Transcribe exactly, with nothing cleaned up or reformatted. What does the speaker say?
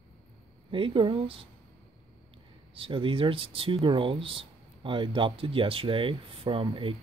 Hey girls. So these are two girls I adopted yesterday from a